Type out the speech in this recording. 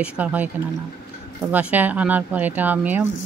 পরিষ্কার হয় কিনা না। তো বাসায় আনার পর এটা আমি